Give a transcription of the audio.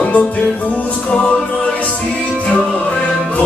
Cuando te busco no hay sitio en